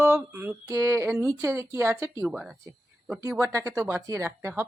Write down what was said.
কে নিচে কি আছে, টিউবার আছে, তো টিউবারটাকে তো বাঁচিয়ে রাখতে হবে।